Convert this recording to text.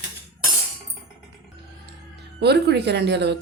ஒரு குழிக்கரண்டி அளவுக்கு.